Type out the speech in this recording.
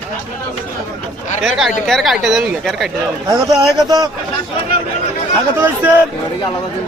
কের কাইটে যাবি, কের কাইটে যাবি। আগে তো। আগে তো।